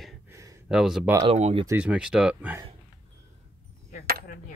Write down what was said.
That was about, I don't want to get these mixed up. Here, put them here.